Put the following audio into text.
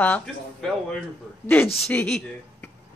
Just fell over. Did she? Yeah.